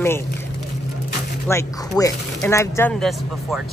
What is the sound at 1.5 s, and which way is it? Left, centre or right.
Speech, centre.